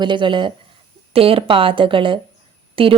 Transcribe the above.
തേർപാതകൾ,